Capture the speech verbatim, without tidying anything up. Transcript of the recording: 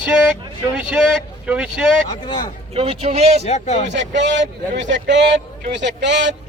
एक चोवीसशे एक, चोवीसशे एक, चोवीस चोवीस, चोवीस एकावन्न, चोवीस एकावन्न, चोवीस एकावन्न.